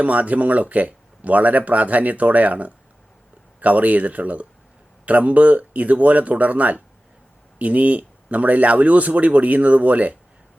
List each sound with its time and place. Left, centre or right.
0.0 s speech: right